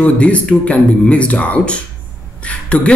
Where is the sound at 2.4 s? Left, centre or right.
Left.